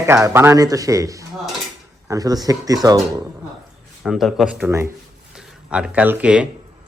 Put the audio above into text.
একা বানানি তো শেষ, আমি শুধু শিখতে চাও, তার কষ্ট নাই। আর কালকে।